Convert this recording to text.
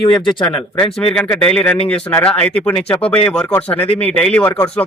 UFJ channel. Friends, మీరు కనుక daily running చేస్తున్నారా? అయితే ఇప్పుడు నేను చెప్పబోయే వర్కౌట్స్ అనేది మీ డైలీ వర్కౌట్స్ లో.